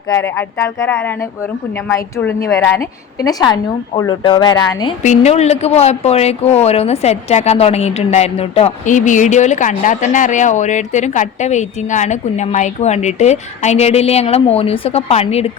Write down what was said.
അടുത്ത ആൾക്കാർ ആരാണ്? വെറും കുഞ്ഞമ്മായിട്ടുള്ളിനി വരാൻ, പിന്നെ ഷനുവും ഉള്ളു കേട്ടോ വരാൻ. പിന്നെ ഉള്ളിലേക്ക് പോയപ്പോഴേക്കും ഓരോന്ന് സെറ്റാക്കാൻ തുടങ്ങിയിട്ടുണ്ടായിരുന്നു കേട്ടോ. ഈ വീഡിയോയിൽ കണ്ടാൽ തന്നെ അറിയാം ഓരോരുത്തരും കട്ട വെയിറ്റിംഗ് ആണ് കുഞ്ഞമ്മായിക്ക് വേണ്ടിയിട്ട്. അതിന്റെ ഇടയിൽ ഞങ്ങൾ മോനൂസൊക്കെ.